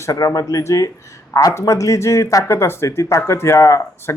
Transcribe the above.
शरीरामधली जी आतमधली जी ताकद असते ती ताकद ह्या.